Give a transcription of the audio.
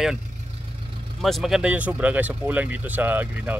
Ngayon. Mas maganda yung sobra kaysa kulang dito sa greenhouse.